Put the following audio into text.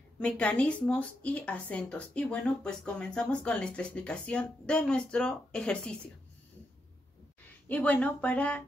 mecanismos y acentos. Y bueno, pues comenzamos con nuestra explicación de nuestro ejercicio. Y bueno, para